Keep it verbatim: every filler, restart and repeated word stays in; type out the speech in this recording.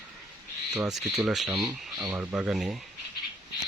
তো আজকে চলে আসলাম আমার বাগানে।